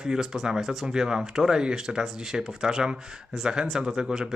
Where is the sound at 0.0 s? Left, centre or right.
Centre.